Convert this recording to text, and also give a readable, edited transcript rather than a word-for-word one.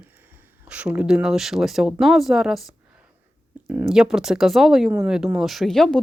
Що людина лишилася одна зараз. Я про це казала йому, але я думала, що і я буду.